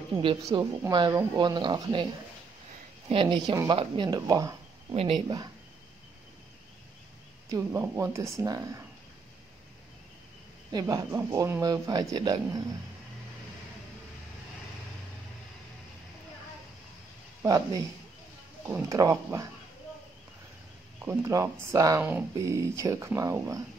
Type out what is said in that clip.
ជំរាបសួរពុកម៉ែបងប្អូនទាំងអស់គ្នាថ្ងៃនេះខ្ញុំបាទមានរបស់មួយនេះបាទជូនបងប្អូនទស្សនានេះបាទបងប្អូនមើលប្រហែលជាដឹងបាទនេះកូនក្រកបាទកូនក្រកសាងពីឈើខ្មៅបាទ។